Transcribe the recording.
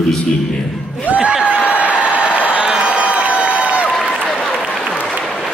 Just getting here.